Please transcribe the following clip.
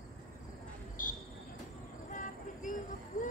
Have to do the